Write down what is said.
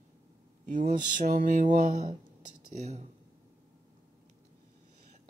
You will show me what to do.